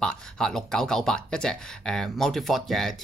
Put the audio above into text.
嚇，6998一隻Multifault 嘅。